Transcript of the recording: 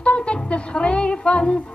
Stond ik te schrijven.